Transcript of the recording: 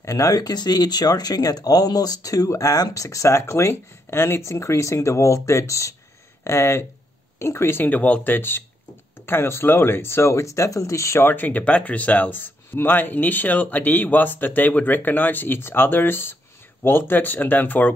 And now you can see it's charging at almost 2 amps exactly, and it's increasing the voltage kind of slowly. So it's definitely charging the battery cells. My initial idea was that they would recognize each other's voltage and then for